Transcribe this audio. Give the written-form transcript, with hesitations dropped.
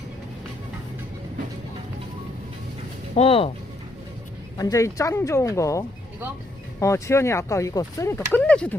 완전히 짱 좋은 거. 이거? 지연이 아까 이거 쓰니까 끝내주던데.